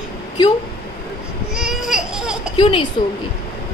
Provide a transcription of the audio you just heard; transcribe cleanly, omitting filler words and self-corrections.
क्यों क्यों नहीं सोओगी?